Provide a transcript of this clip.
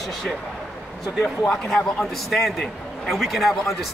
Relationship. So therefore I can have an understanding and we can have an understanding.